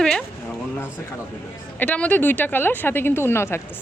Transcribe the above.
ভাইয়া? ওড়না আছে, কালার দুটো আছে। এটার মধ্যে দুইটা কালার, সাথে কিন্তু উন্নাও থাকতেছে।